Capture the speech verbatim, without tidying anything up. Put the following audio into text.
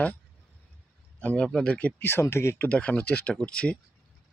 আমি আপনাদেরকে পিছন থেকে একটু দেখানোর চেষ্টা করছি।